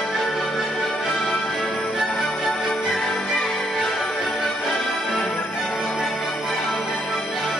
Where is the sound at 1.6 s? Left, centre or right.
Left.